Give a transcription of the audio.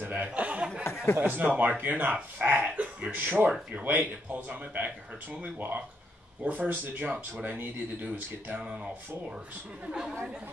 Today. He goes, no, Mark, you're not fat. You're short. Your weight, it pulls on my back. It hurts when we walk. We're first to jump, so what I need you to do is get down on all fours.